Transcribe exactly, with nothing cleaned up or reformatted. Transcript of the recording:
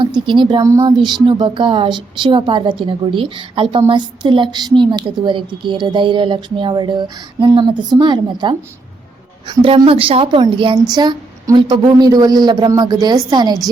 ತಿಕ್ಕಿನಿ ಬ್ರಹ್ಮ ವಿಷ್ಣು ಬೊಕ ಶಿವ ಪಾರ್ವತಿನ ಗುಡಿ. ಅಲ್ಪ ಮಸ್ತ್ ಲಕ್ಷ್ಮಿ ಮತ ತೂವರೆಗ್ ತಿಕಿಯೆರ್, ಧೈರ್ಯ ಲಕ್ಷ್ಮಿ ಅವಡ್ ನನ್ನ ಮತ ಸುಮಾರು ಮತ. ಬ್ರಹ್ಮಗ್ ಶಾಪ ಉಂಡುಗೆ, ಅಂಚ ಮುಲ್ಪ ಭೂಮಿಡ್ ಒಲ್ಲುಲ ಬ್ರಹ್ಮಗ್ ದೇವಸ್ಥಾನ ಇಜ್ಜಿ.